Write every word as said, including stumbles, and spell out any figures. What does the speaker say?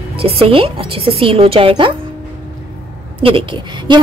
जिससे ये अच्छे से सील हो जाएगा। ये देखिए, ये।